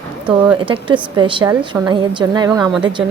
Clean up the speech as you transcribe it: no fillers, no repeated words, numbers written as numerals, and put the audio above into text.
তো এটা একটু স্পেশাল সোনাইয়ের জন্য এবং আমাদের জন্য।